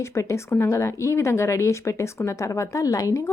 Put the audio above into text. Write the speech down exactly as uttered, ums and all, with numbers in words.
పెట్టేసుకున్నాం కదా. ఈ విధంగా రెడీ చేసి పెట్టేసుకున్న తర్వాత లైనింగ్.